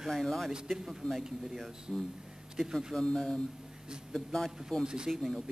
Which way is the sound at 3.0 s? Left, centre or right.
Centre.